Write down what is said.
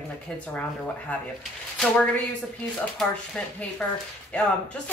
The kids around or what have you. So we're going to use a piece of parchment paper, just